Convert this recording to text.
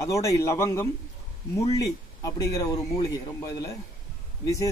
அதோட லவங்கம், முள்ளி அப்படிங்கிற ஒரு மூலிகை ரொம்ப இதில் விசேஷ.